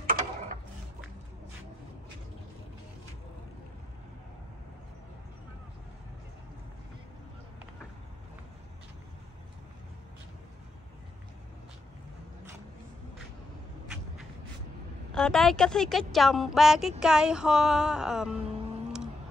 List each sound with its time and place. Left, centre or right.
0.0 s gears: right
15.1 s a woman's voice: centre